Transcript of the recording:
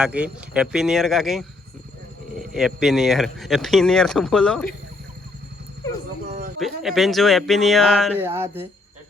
કાકી, happy new year. કાકી, happy new year, happy new year તો બોલો. એ પિંચુ, happy new year. આ.